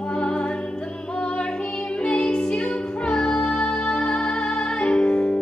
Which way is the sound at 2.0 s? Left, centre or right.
Centre.